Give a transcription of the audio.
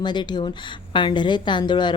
मध्ये ठेवून पांढरे तांदूळ.